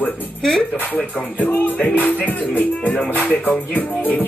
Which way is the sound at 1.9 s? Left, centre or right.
Left.